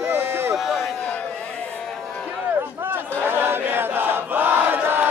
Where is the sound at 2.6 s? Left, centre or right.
Right.